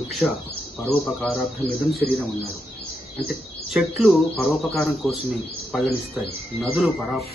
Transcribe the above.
వృక్ష పరోపకారార్థమిదం శరీరం అన్నారు. అంటే చెట్లు పరోపకారం కోసమే పళ్ళనిస్తాయి, నదులు.